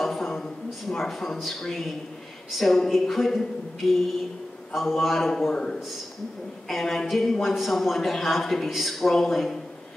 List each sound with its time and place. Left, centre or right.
0.0 s a sound: centre
2.5 s speech: centre
4.7 s speech: centre
5.5 s a man's voice: centre
6.7 s speech: centre